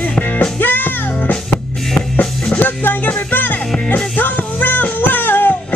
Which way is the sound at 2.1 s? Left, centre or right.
Left.